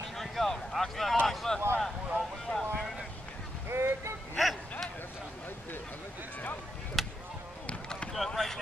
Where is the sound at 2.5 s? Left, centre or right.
Left.